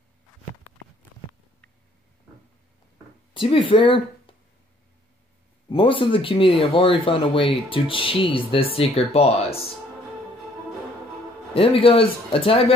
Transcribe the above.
To be fair, most of the community have already found a way to cheese this secret boss. And because Attack